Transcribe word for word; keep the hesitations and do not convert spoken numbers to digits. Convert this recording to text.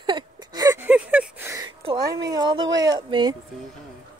Climbing all the way up me. He's saying hi.